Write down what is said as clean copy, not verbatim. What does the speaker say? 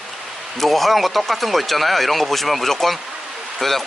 요거 허연 거 떡 같은 거 있잖아요. 이런 거 보시면 무조건 여기다.